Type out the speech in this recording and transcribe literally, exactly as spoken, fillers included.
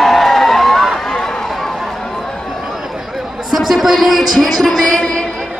सबसे पहले क्षेत्र में।